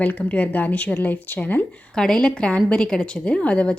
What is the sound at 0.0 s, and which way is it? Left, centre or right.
Speech, left.